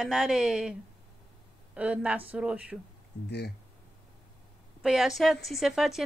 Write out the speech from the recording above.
N-are nas roșu. De. Păi așa ți se face.